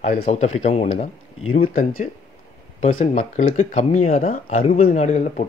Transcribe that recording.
அதில் சவுத் ஆஃப்ரிக்காவும் ஒன்று தான். 25% மக்களுக்கு கம்மியாக தான் 60 நாடுகளில்.